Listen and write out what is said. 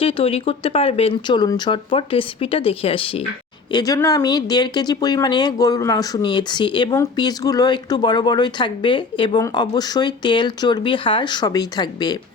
তৈরি করতে পারবেন। চলুন ঝটপট রেসিপিটা দেখে আসি। এজন্য আমি 1.5 কেজি পরিমাণে গরুর মাংস নিয়েছি এবং পিসগুলো একটু বড় বড়ই থাকবে এবং অবশ্যই তেল, চর্বি, হাড় সবই থাকবে।